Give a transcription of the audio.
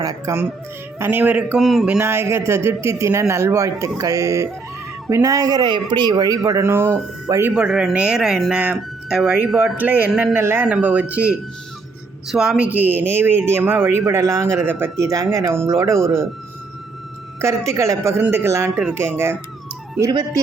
வணக்கம். அனைவருக்கும் விநாயகர் சதுர்த்தி தின நல்வாழ்த்துக்கள். விநாயகரை எப்படி வழிபடணும், வழிபடுற நேரம் என்ன, வழிபாட்டில் என்னென்னலாம் நம்ம வச்சு சுவாமிக்கு நெய்வேத்தியமாக வழிபடலாங்கிறத பற்றி தாங்க நான் உங்களோட ஒரு கருத்துக்களை பகிர்ந்துக்கலான்ட்டு இருக்கேங்க.